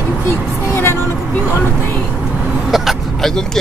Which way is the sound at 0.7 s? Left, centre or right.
Left.